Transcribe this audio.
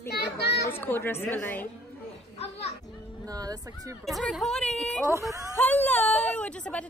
It's called Rasmalai. No, that's like too It's recording. Oh. Hello, we're just about to